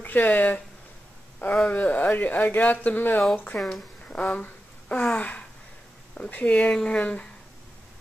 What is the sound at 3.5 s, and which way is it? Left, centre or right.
Speech, centre.